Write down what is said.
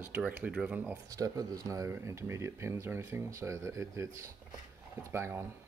It's directly driven off the stepper. There's no intermediate pins or anything, so that it's bang on.